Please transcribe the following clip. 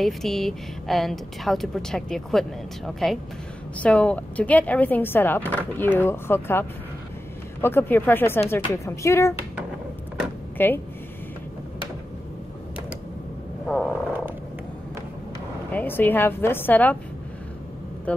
Safety and how to protect the equipment, okay? So to get everything set up, you hook up your pressure sensor to your computer, okay? Okay, so you have this set up, the